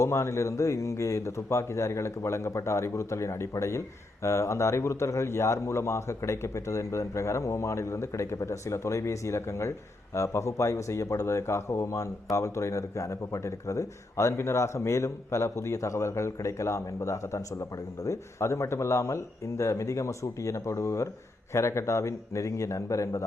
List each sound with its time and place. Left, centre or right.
0.0 s speech: left